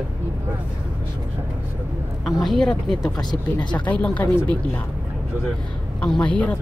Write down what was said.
Ang mahirap nito kasi pinasakay lang kami bigla. Ang mahirap.